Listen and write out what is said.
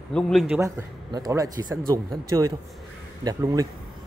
Lung linh cho bác rồi. Nói tóm lại chỉ sẵn dùng sẵn chơi thôi. Đẹp lung linh.